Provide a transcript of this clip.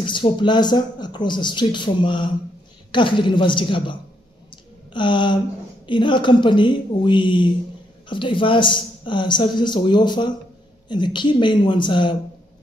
64 Plaza, across the street from Catholic University Gaba. In our company, we have diverse services that we offer, and the key main ones are